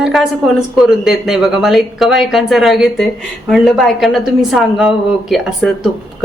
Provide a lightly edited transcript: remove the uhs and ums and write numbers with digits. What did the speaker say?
का असं कोणच करून देत नाही बघा. मला इतका बायकांचा राग येतोय. म्हणलं बायकांना तुम्ही सांगावं की असं तूप.